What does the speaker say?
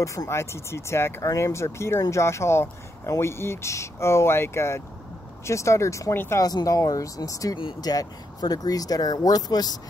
From ITT Tech. Our names are Peter and Josh Hall, and we each owe like just under $20,000 in student debt for degrees that are worthless.